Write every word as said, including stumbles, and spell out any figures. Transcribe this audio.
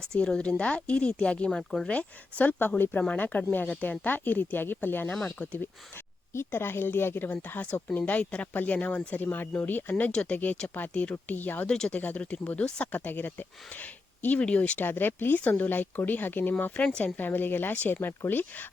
ಜಾಸ್ತಿ ಇರೋದ್ರಿಂದ ಈ ರೀತಿಯಾಗಿ ಮಾಡಿಕೊಂಡ್ರೆ ಸ್ವಲ್ಪ ಹುಳಿ ಪ್ರಮಾಣ ಕಡಿಮೆ ಆಗುತ್ತೆ ಅಂತ ಈ ರೀತಿಯಾಗಿ ಪಲ್ಯನ ಮಾಡ್ಕೋತೀವಿ. ಈ ಥರ ಹೆಲ್ದಿಯಾಗಿರುವಂತಹ ಸೊಪ್ಪಿನಿಂದ ಈ ಥರ ಪಲ್ಯನ ಒಂದ್ಸರಿ ಮಾಡಿ ನೋಡಿ. ಅನ್ನದ ಜೊತೆಗೆ, ಚಪಾತಿ, ರೊಟ್ಟಿ ಯಾವುದ್ರ ಜೊತೆಗಾದರೂ ತಿನ್ಬೋದು, ಸಖತ್ತಾಗಿರುತ್ತೆ. ಈ ವಿಡಿಯೋ ಇಷ್ಟ ಆದರೆ ಪ್ಲೀಸ್ ಒಂದು ಲೈಕ್ ಕೊಡಿ, ಹಾಗೆ ನಿಮ್ಮ ಫ್ರೆಂಡ್ಸ್ ಆ್ಯಂಡ್ ಫ್ಯಾಮಿಲಿಗೆಲ್ಲ ಶೇರ್ ಮಾಡ್ಕೊಳ್ಳಿ.